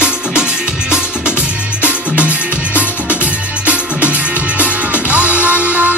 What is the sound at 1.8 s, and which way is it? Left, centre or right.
Music, right.